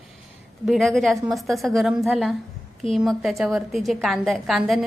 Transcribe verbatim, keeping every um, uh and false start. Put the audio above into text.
भिडा जास्त मस्त असा गरम झाला की मग त्याच्यावरती जे कांदा कांद्याने.